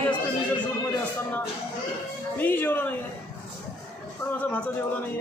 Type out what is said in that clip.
असते मी जर शूटमध्ये असताना मीही जेवलो नाही आहे, पण माझा भाचा जेवला नाही आहे.